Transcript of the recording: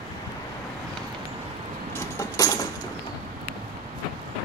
(no speech)